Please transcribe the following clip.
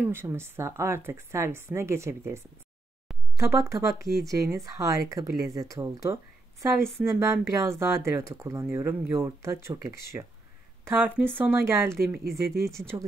Yumuşamışsa artık servisine geçebilirsiniz. Tabak tabak yiyeceğiniz harika bir lezzet oldu. Servisinde ben biraz daha dereotu kullanıyorum. Yoğurt da çok yakışıyor. Tarifimin sonuna geldiğimi izlediği için çok